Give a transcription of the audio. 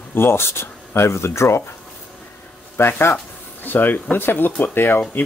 Lost over the drop back up. So let's have a look what our